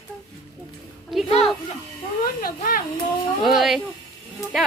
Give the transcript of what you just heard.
กิโก้ เอ้ย เจ้า